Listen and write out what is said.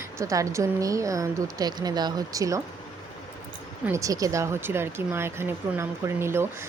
তো তার জন্যেই দুধটা এখানে দেওয়া হচ্ছিলো, মানে ছেঁকে দেওয়া হচ্ছিলো আর কি। মা এখানে প্রণাম করে নিল।